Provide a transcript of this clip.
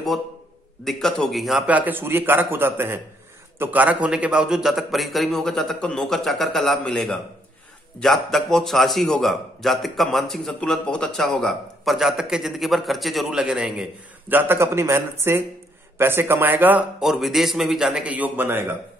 बहुत दिक्कत होगी। यहाँ पे आके सूर्य कारक हो जाते हैं, तो कारक होने के बावजूद जातक परिक्रमी होगा, जातक को नौकर चाकर का लाभ मिलेगा। जातक बहुत साहसी होगा, जातक का मानसिक संतुलन बहुत अच्छा होगा, पर जातक के जिंदगी भर खर्चे जरूर लगे रहेंगे। जातक अपनी मेहनत से पैसे कमाएगा और विदेश में भी जाने के योग बनाएगा।